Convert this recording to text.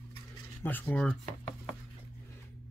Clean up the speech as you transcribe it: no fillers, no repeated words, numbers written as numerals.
Much more.